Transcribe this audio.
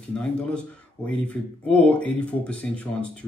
$59 or 84% chance to